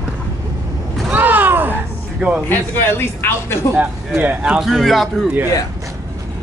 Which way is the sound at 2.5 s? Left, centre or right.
Left.